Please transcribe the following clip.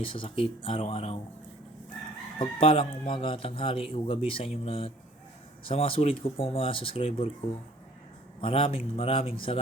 Sa sakit araw-araw. Pagpalang umaga, tanghali o gabi sa inyong lahat. Sa mga sulit ko po mga subscriber ko, maraming maraming salamat.